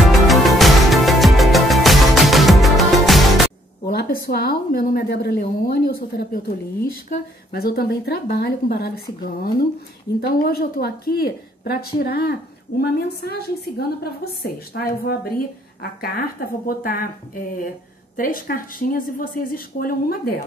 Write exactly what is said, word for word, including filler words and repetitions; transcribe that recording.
Olá pessoal, meu nome é Débora Leone, eu sou terapeuta holística, mas eu também trabalho com baralho cigano. Então hoje eu tô aqui para tirar uma mensagem cigana para vocês, tá? Eu vou abrir a carta, vou botar é, três cartinhas e vocês escolham uma delas.